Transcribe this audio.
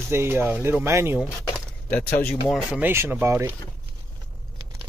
A little manual that tells you more information about it.